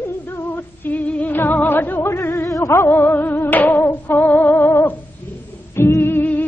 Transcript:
신하를 헌놓고.